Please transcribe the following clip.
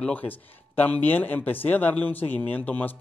Relojes. También empecé a darle un seguimiento más.